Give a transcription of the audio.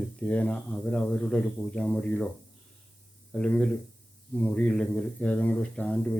നിത്യേന അവരവരുടെ ഒരു പൂജാമുറിയിലോ അല്ലെങ്കിൽ മുറിയില്ലെങ്കിൽ ഏതെങ്കിലും സ്റ്റാൻഡ്.